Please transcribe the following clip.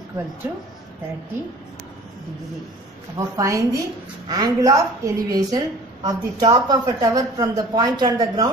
Equal to 30 degree. அப்போ find the angle of elevation of the top of a tower from the point on the ground.